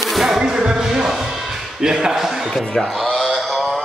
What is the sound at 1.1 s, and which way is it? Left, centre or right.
Music, centre.